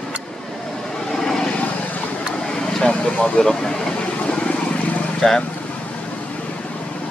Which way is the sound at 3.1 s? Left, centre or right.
Left.